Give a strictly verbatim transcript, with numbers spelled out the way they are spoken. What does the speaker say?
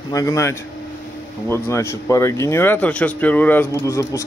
нагнать. Вот, значит, парогенератор. Сейчас первый раз буду запускать.